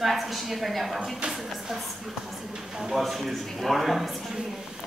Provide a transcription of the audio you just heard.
Situacija išlieka nepakitusi, tas pats skirtumas, jeigu У вас есть боли? Pasižiūrėkite.